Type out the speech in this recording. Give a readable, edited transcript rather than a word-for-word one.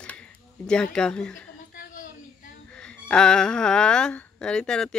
Ya acá. Ajá, ahorita no tiene.